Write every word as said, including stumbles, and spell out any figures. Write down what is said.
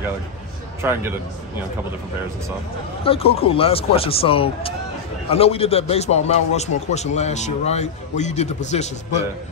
Gotta try and get a you know a couple different pairs and stuff. Okay, cool, cool. Last question. So I know we did that baseball Mount Rushmore question last year, right? Where you did the positions, but Yeah.